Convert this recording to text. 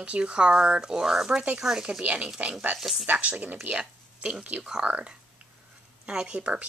You card or a birthday card. It could be anything, but this is actually going to be a thank you card. And I paper